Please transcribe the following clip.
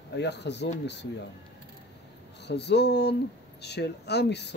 היה חזון מסוים. חזון של עם ישראל.